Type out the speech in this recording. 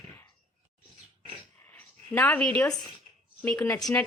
నా వీడియోస్ మీకు నచ్చిన.